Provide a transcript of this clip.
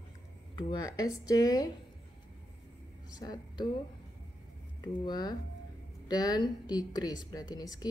2 SC, 1, 2, dan decrease. Berarti ini skip.